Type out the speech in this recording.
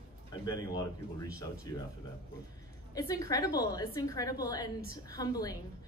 I'm betting a lot of people reached out to you after that book. It's incredible. It's incredible and humbling.